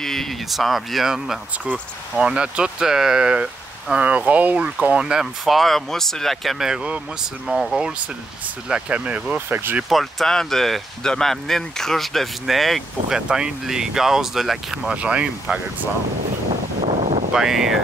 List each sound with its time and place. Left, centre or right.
0.0 s speech: centre
6.7 s speech: centre
7.4 s speech: centre
9.8 s speech: centre
17.3 s speech: centre